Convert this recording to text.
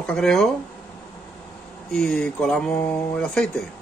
Cangrejos y colamos el aceite.